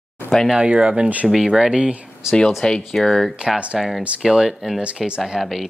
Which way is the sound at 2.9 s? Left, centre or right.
Centre.